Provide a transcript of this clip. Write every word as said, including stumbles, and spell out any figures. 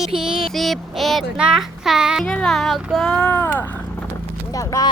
P สิบเอ็ด นะคะนี่เราก็ อยากได้